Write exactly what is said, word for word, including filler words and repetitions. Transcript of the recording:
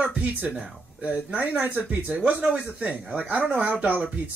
Pizza now. Uh, ninety-nine cent pizza. It wasn't always a thing. I like I don't know how dollar pizza.